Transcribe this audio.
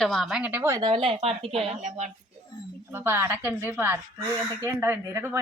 Mama എങ്ങോട്ടേ പോയതാവല്ലേ പാടത്തേക്ക്? അപ്പൊ പാടൊക്കെ ഉണ്ട്, പാടത്ത് എന്തൊക്കെയാ ഉണ്ടാവും, എന്തേലൊക്കെ.